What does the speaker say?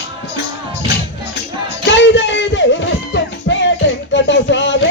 జై జై జై రుస్తుంపేట వెంకట స్వామి.